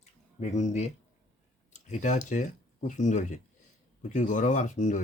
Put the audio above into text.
বেগুন দিয়ে। এটা হচ্ছে খুব সুন্দর হয়েছে, প্রচুর গরম আর সুন্দর।